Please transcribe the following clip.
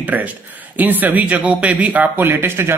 Pinterest, इन सभी जगहों पे भी आपको लेटेस्ट।